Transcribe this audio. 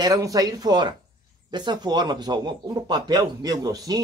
Não sair fora. Dessa forma, pessoal, um papel meio grossinho.